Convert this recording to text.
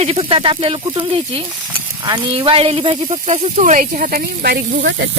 भाजी फक्त आता आपल्याला कुटून घ्यायची आणि वाळलेली भाजी फक्त असं चोळायची हाताने बारीक भुगा. त्यात.